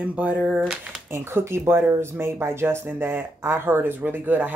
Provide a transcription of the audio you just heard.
Butter and cookie butters made by Justin that I heard is really good. I